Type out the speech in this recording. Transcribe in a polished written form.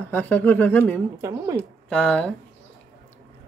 Essa coisa mesmo. Tá, mamãe. Tá.